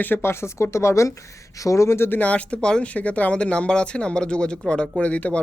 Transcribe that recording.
এসে পারচেস করতে পারবেন। শোরুমে যদি না আসতে পারেন সেক্ষেত্রে আমাদের নাম্বার আছে, নাম্বারে যোগাযোগ করে অর্ডার করে দিতে পারবেন।